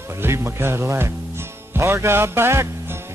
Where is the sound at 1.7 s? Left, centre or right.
Right.